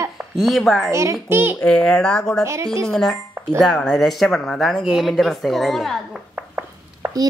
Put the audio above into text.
ഈ ഏടാകുടത്തിൽ ഇങ്ങനെ ഇതാവണം, രക്ഷപ്പെടണം. അതാണ് ഗെയിമിന്റെ പ്രത്യേകത അല്ലേ? ഈ.